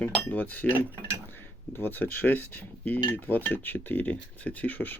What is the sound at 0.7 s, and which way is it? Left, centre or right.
Mechanisms, right.